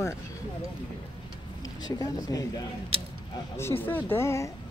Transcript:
What? She gotta be. She said that.